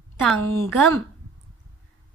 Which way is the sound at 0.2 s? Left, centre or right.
Centre.